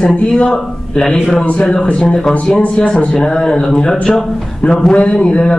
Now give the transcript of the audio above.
Sentido, la Ley Provincial de Objeción de Conciencia, sancionada en el 2008, no puede ni debe